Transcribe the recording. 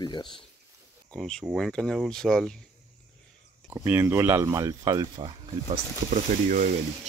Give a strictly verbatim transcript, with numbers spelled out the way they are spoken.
Días. Con su buen cañadulzal, comiendo el alfalfa, el pastico preferido de Belich.